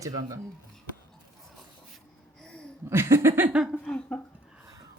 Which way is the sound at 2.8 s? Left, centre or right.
Right.